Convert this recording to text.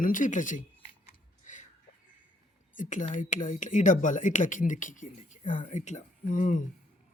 నుంచి ఇట్లా చెయ్యి. ఇట్లా ఇట్లా ఇట్లా ఈ డబ్బాల ఇట్లా కిందికి కిందికి, ఇట్లా.